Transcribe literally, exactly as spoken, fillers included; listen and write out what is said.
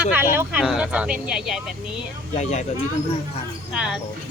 คันแล้วคันก็จะเป็นใหญ่ ๆ แบบนี้ ใหญ่ ๆ แบบนี้ทั้งห้าคัน ค่ะ ครับผม